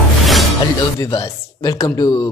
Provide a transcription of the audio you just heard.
Hello viewers, welcome to.